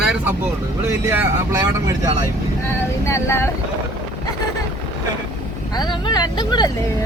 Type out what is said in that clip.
സംഭവമുണ്ട്. ഇവിടെ വലിയ പ്ലേ ബട്ടൺ മേടിച്ച ആളായി. പിന്നെ അല്ലാതെ അത് നമ്മൾ രണ്ടും കൂടെ അല്ലേ?